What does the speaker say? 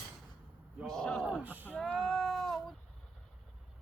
야. 야.